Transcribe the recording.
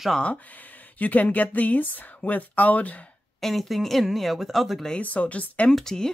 jar. You can get these without anything in, yeah, without the glaze, so just empty.